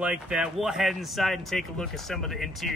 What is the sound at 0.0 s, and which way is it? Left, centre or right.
Speech, centre.